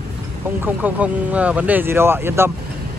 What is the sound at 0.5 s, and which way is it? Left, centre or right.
Speech, centre.